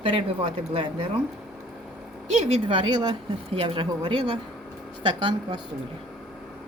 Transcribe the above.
Перебивати блендером. І відварила, я вже говорила, стакан квасолі.